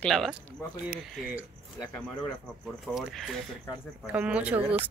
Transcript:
Clava. Voy a pedir que la camarógrafa, por favor, pueda acercarse para Con mucho gusto.